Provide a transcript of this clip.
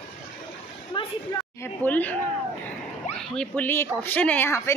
है पुल, ये पुल ही एक ऑप्शन है यहाँ पे।